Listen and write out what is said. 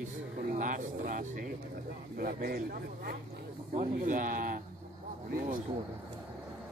Con l'astra, sì, la bella. Usa.